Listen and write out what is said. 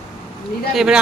এবারে।